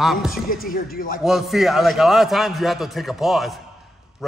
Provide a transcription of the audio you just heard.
Once you get to here, do you like? Well, see, like a lot of times you have to take a pause.